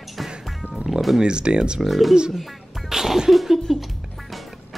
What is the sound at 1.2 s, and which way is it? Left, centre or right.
Speech, right.